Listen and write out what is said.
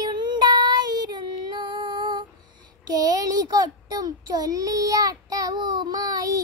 ഉണ്ടായിരുന്നു. കേളികൊട്ടും ചൊല്ലിയാട്ടവുമായി.